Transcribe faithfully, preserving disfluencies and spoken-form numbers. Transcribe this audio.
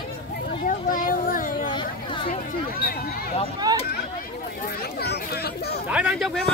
Đợi đang trong phim.